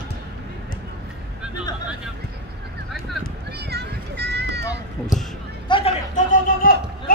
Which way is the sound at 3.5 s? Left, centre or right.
Right.